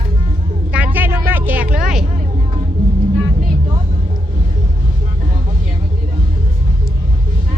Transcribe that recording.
การใช้ลงมาแจกเลย เขาแจกแล้วที่